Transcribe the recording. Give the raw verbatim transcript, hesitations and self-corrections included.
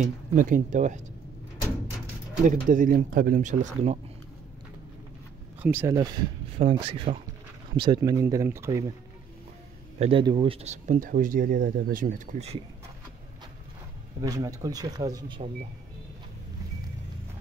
ما كاين حتى واحد. داك الدري اللي مقابل مشى للخدمة. خمسة آلاف فرانك سيفا، خمسة وثمانين درهم تقريبا. بعدا دوشت وصبنت الحوايج ديالي، راه دابا جمعت كلشي، دابا جمعت كلشي خارج ان شاء الله.